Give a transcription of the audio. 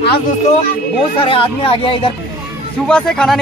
आज दोस्तों बहुत सारे आदमी आ गया इधर, सुबह से खाना।